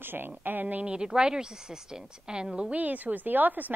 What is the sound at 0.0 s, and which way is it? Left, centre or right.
Speech, right.